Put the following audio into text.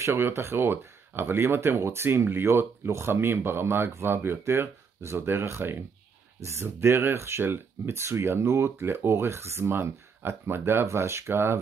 אפשרויות אחרות. אבל אם אתם רוצים להיות לוחמים ברמה הגבוהה ביותר, זו דרך חיים. זו דרך של מצוינות לאורך זמן, התמדה והשקעה.